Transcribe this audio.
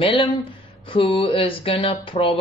Milim, who is gonna